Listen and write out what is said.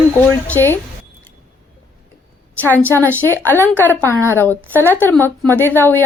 गोल्डचे छान छान असे अलंकार पाहणार आहोत. चला तर मग मध्ये जाऊया.